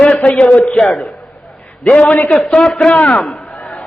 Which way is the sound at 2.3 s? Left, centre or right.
Centre.